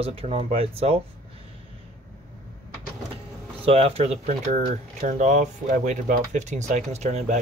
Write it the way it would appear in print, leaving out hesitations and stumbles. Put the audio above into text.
Doesn't turn on by itself. So after the printer turned off, I waited about 15 seconds, turned it back.